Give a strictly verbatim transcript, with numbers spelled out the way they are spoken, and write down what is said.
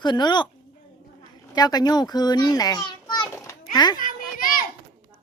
ขึ้นลูก เจ้าก็โย่ขึ้นแหละ ฮะ